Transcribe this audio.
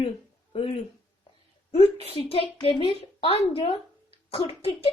Ölüm, ölüm. 3 stek demir anca 42.